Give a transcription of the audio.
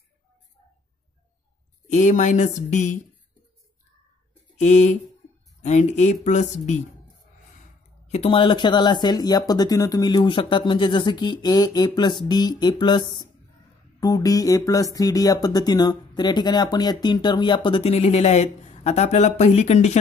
A minus D, A and A plus D. हे तुम्हाला लक्षात आलं असेल. या पद्धतीनं तुम्ही लिहू शकतात. म्हणजे जसं की A, A plus D, A plus two D, A plus three D या पद्धतीनं. तर या ठिकाणी आपण या तीन टर्म या पद्धतीने लिहिलेल्या आहेत. आता आपल्याला पहिली कंडिशन.